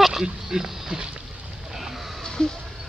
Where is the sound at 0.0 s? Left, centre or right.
Centre.